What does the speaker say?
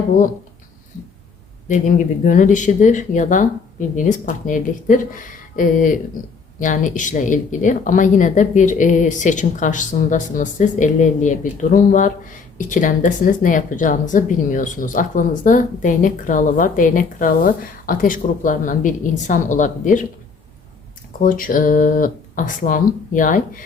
Bu dediğim gibi gönül işidir ya da bildiğiniz partnerliktir. Yani işle ilgili ama yine de bir seçim karşısındasınız siz. 50-50'ye bir durum var. İkilemdesiniz, ne yapacağınızı bilmiyorsunuz. Aklınızda değnek kralı var. Değnek kralı ateş gruplarından bir insan olabilir. Koç, aslan, yay.